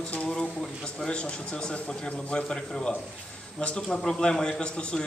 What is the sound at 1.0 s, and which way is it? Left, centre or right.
A man's voice, centre.